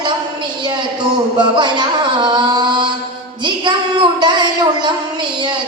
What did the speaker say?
തൂബവന ജിഗം ഉടലുളമ്മിയ.